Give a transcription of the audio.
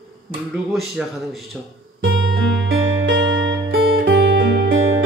누르고 시작하는 것이죠.